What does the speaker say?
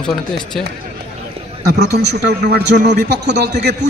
অংশ নিতে এসছে। প্রথম শুট আউট নেওয়ার জন্য বিপক্ষ দল থেকে।